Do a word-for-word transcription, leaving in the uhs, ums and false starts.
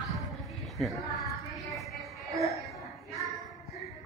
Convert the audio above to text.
Yan.